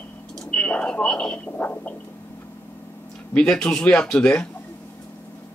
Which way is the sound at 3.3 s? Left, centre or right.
Centre.